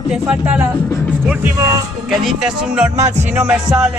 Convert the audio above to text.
Te falta la... Último. ¿Qué dices un normal si no me sale?